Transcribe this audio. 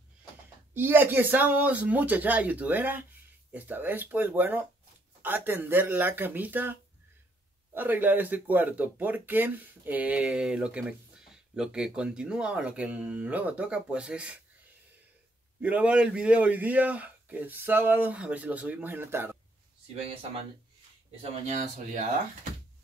Y aquí estamos, muchacha youtubera. Esta vez, pues bueno, atender la camita, arreglar este cuarto, porque lo que continúa, o lo que luego toca, pues es grabar el video hoy día, que es sábado. A ver si lo subimos en la tarde. Si ven esa mañana soleada.